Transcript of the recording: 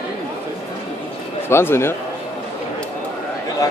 Das ist Wahnsinn, ja?